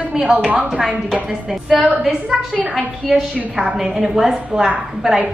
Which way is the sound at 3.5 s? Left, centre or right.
Right.